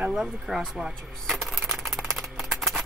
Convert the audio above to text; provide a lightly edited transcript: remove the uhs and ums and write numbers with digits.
I love the Crosswatchers.